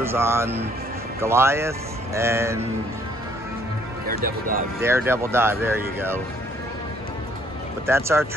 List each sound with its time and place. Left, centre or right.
0.0 s speech: centre
4.1 s speech: right
4.8 s speech: centre
7.8 s speech: centre